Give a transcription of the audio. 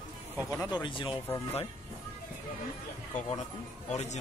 Coconut original from Thai? Coconut original.